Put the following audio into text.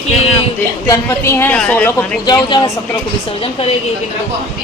गणपति हैं, 16 को पूजा वूजा है, 17 को विसर्जन करेगी।